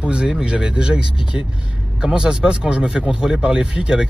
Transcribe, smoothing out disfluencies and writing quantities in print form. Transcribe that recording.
Posé, mais que j'avais déjà expliqué. Comment ça se passe quand je me fais contrôler par les flics avec